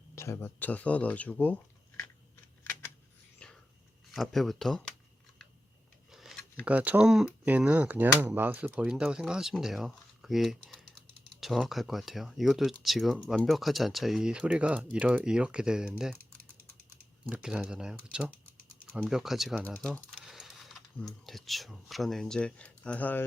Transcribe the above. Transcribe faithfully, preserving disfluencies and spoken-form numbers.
잘 맞춰서 넣어주고 앞에부터, 그러니까 처음에는 그냥 마우스 버린다고 생각하시면 돼요. 그게 정확할 것 같아요. 이것도 지금 완벽하지 않죠. 이 소리가 이러, 이렇게 돼야 되는데 이렇게 나잖아요. 그쵸? 완벽하지가 않아서 음, 대충 그러네. 이제 나살.